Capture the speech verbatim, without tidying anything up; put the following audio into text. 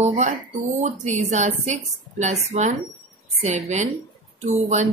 Over two threes are six plus one seven, two one.